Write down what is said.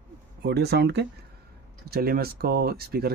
Audio sound के। तो चलिए मैं इसको स्पीकर।